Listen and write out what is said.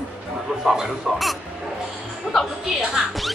มาทดสอบไปทดสอบ ทดสอบทุกกี่อะค่ะ